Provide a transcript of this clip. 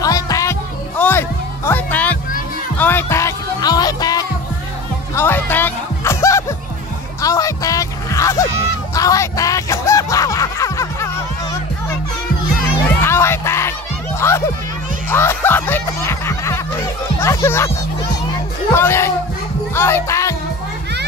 เอาให้แตกโอ้ยเอาให้แตก เอาให้แตกเอาให้แตก เอาให้แตก เอาให้แตก เอาให้แตก เอาให้แตก เอาให้แตก เอาอีก เอาให้แตก